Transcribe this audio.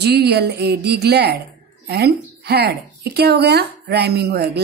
GLAD glad and had, ये क्या हो गया? Rhyming word.